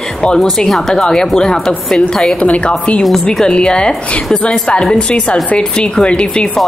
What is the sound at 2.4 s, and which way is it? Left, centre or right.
Speech, left.